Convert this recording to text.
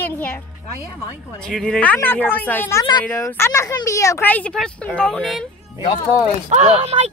In here. I am. I ain't going in. Do you need anything in here besides potatoes? I'm not going to be a crazy person going in. Y'all first. Oh my.